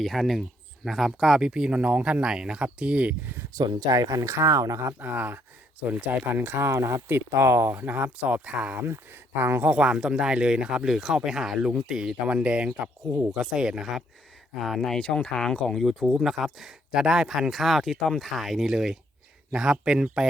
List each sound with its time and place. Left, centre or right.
0.0 s speech: centre
1.4 s speech: centre
2.2 s speech: centre
4.1 s speech: right
4.9 s speech: right
7.7 s speech: right
7.9 s speech: right
8.8 s speech: right
9.6 s speech: right
12.2 s speech: right
13.3 s speech: centre
14.9 s speech: centre
16.0 s speech: centre